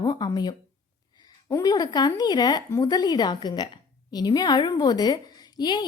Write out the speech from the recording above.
அமையும். உங்களோட கண்ணீரை முதலீடாக்குங்க. இனிமே அழும்போது ஏன்